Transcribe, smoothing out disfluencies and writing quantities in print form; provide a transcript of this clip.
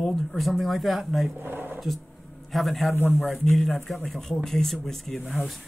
Or something like that, and I just haven't had one where I've needed. I've got like a whole case of whiskey in the house.